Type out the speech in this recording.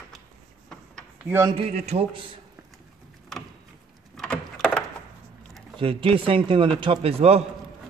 You undo the Torx. So do the same thing on the top as well.